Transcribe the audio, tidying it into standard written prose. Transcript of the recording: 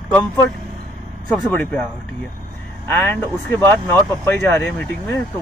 Comfort सबसे बड़ी priority है। एंड उसके बाद मैं और पप्पा ही जा रहे हैं मीटिंग में, तो।